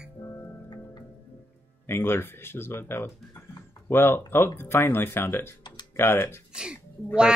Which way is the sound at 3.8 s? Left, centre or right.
Left.